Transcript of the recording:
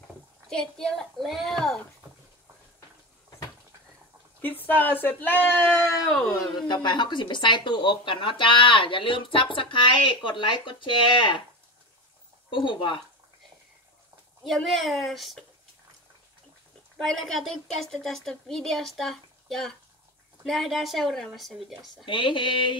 เสร็จแล้ว พิซซ่าเสร็จแล้ว ต่อไปเฮาก็สิไปใส่ตู้อบกันเนาะจ้า อย่าลืมซับสไครบ์ กดไลค์ กดแชร์ ผู้หูบ่ Ja myös painakaa tykkäystä tästä videosta ja nähdään seuraavassa videossa. Hei hei.